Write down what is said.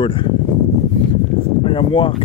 I am walking.